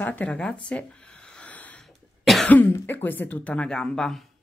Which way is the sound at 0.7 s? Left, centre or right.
Centre.